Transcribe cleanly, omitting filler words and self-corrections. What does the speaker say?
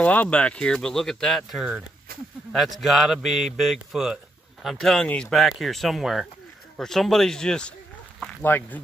A while back here, but look at that turd. That's got to be Bigfoot. I'm telling you, he's back here somewhere. Or somebody's just like